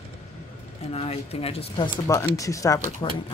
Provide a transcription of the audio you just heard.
And I think I just pressed the button to stop recording.